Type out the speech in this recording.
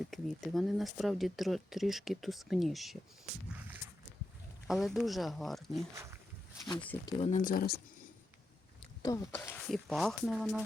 Квіти. Вони насправді трішки тускніші, але дуже гарні. Ось які вони зараз. Так, і пахне вона.